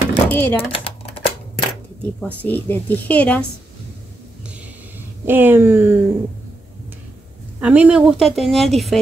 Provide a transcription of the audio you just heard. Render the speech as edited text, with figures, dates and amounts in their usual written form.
Tijeras, de tipo así, de tijeras. A mí me gusta tener diferentes.